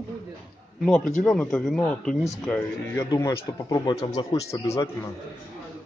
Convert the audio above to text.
Ну, определенно это вино тунисское, и я думаю, что попробовать вам захочется обязательно.